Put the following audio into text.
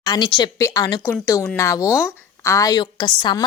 అని చెప్పి అనుకుంటూ ఉన్నావో ఆ యొక్క